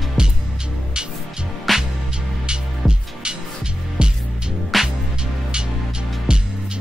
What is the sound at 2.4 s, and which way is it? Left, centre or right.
Music, right.